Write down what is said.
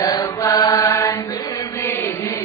வாழ்ந்து.